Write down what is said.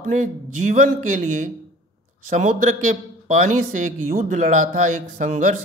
अपने जीवन के लिए समुद्र के पानी से एक युद्ध लड़ा था, एक संघर्ष।